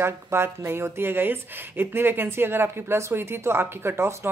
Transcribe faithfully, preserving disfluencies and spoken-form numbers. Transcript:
बात नहीं होती है गाइज। इतनी वैकेंसी अगर आपकी प्लस हुई थी तो आपकी कट ऑफ।